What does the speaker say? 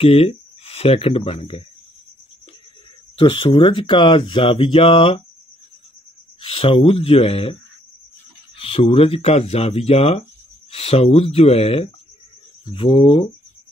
के सेकंड बन गए। तो सूरज का जाविया सऊद जो है, सूरज का जाविया सऊद जो है वो।